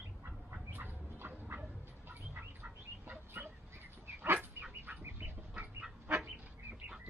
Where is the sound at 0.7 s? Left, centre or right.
Right.